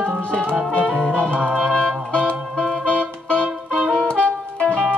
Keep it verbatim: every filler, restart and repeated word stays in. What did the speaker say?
Tu sei fatta per amare.